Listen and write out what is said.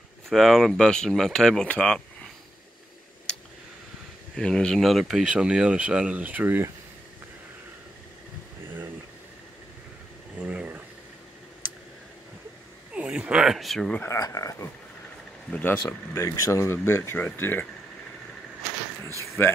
Fell and busted my tabletop. And there's another piece on the other side of the tree. And whatever. We might survive. But that's a big son of a bitch right there. It's fat.